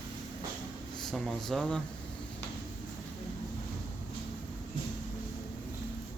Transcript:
Сама зала.